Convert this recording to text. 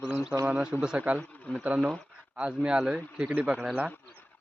प्रथम सर्वांना शुभ सकाळ. मित्रांनो, आज मी आलो आहे खेकडी पकडायला.